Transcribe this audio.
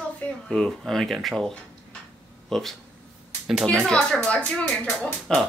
Ooh, I might get in trouble. Whoops. He doesn't watch our vlogs, he won't get in trouble. Oh.